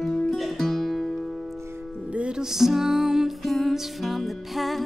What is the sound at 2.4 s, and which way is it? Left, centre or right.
Music, centre.